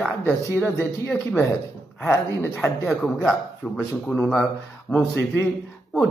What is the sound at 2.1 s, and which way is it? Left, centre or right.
Speech, left.